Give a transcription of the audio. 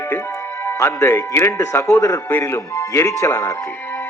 அந்த இரண்டு சகோதரர் பேரிலும் எரிச்சலானார்கள்.